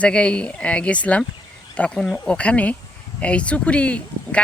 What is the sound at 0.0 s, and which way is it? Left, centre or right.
Speech, centre.